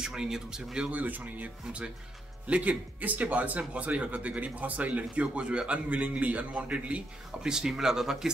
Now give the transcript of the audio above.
दुश्मनी नहीं है तुमसे, मुझे तो कोई दुश्मनी नहीं है तुमसे। लेकिन इसके बाद इसने बहुत सारी हरकतें करी, बहुत सारी लड़कियों को जो है अनविलिंगली अनवांटेडली अपनी स्ट्रीम में लाता था। किस